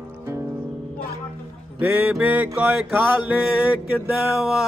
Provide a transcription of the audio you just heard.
ভেবে কয় খালেক দেওয়া।